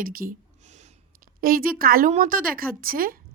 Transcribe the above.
মির্গি। এই যে কালো মতো দেখাচ্ছে।